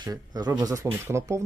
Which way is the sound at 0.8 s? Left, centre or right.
Right.